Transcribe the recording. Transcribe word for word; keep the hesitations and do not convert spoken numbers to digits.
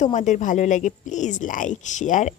তোমাদের ভালো লাগে, please like, share.